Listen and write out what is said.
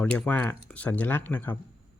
เรียกว่าสัญลักษณ์นะครับ